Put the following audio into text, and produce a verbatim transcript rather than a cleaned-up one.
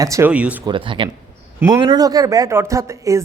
ম্যাচেও ইউজ করে থাকেন। মুমিনুল হকের ব্যাট অর্থাৎ।